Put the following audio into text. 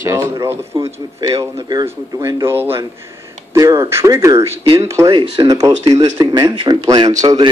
Know that all the foods would fail and the bears would dwindle, and there are triggers in place in the post-delisting management plan so that